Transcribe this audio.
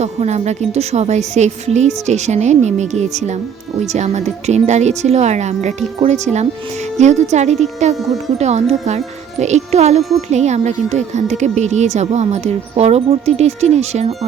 তখন আমরা কিন্তু সবাই সেফলি স্টেশনে নেমে গিয়েছিলাম। ওই যে আমাদের ট্রেন দাঁড়িয়েছিল, আর আমরা ঠিক করেছিলাম যেহেতু চারিদিকটা ঘুটঘুটে অন্ধকার, তো একটু আলো ফুটলেই আমরা কিন্তু এখান থেকে বেরিয়ে যাব আমাদের পরবর্তী ডেস্টিনেশন।